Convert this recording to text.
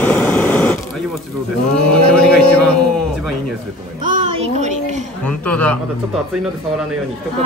はい、お待ちどうです。この煙が一番いい匂いすると思います。ああ、いい香り。本当だ。まだちょっと熱いので触らないように一言。